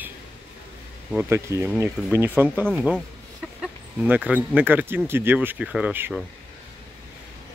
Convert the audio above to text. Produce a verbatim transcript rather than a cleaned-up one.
Вот такие. Мне как бы не фонтан, но на, на картинке девушке хорошо.